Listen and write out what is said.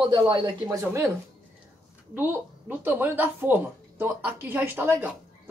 Modelar ele aqui mais ou menos do tamanho da forma. Então aqui já está legal.